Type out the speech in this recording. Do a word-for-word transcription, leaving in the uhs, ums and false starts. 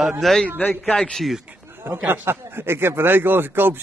Nee, nee, kijk zie ik. Oh, kijk. Ik heb een hekel aan koop.